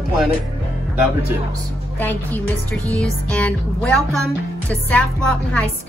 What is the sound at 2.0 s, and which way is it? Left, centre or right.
A woman's voice, centre.